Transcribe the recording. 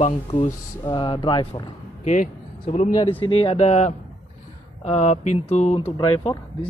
Bangkus driver. Oke, sebelumnya di sini ada pintu untuk driver. Di